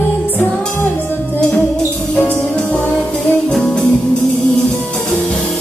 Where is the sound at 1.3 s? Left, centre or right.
Centre.